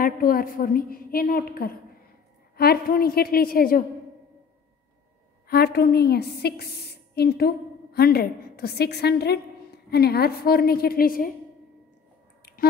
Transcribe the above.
R2 R4ની A not કરો. R ટુની કેટલી છે? જો, આર ટુની અહીંયા 6 ઇન્ટુ 100, તો 600. અને આર ફોરની કેટલી છે?